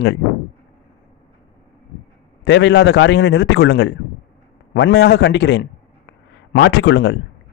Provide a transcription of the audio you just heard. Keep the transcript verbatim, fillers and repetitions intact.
தேவையில்லாத காரியங்களை நிறுத்திக் கொள்ளுங்கள். வன்மையாக கண்டிக்கிறேன். மாற்றிக்கொள்ளுங்கள்.